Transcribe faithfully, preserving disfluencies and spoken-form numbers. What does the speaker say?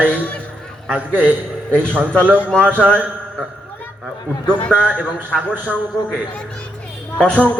আজকে এই সঞ্চালক মহাশয়, উদ্যোক্তা এবং সাগর সংঘকে অসংখ্য।